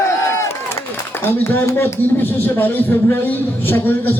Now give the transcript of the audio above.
আমি দলমত নির্বিশেষে 12ই ফেব্রুয়ারি সকলের কাছে।